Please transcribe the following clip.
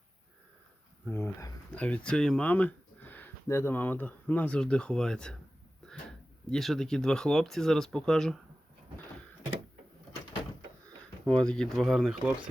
От. А від цієї мами, де та мама? То вона завжди ховається. Є ще такі два хлопці, зараз покажу. Ось такі два гарні хлопці.